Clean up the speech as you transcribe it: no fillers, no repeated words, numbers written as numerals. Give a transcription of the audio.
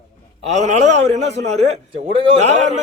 அதனாலதான் அவர் என்ன சொன்னாரு, யாரா.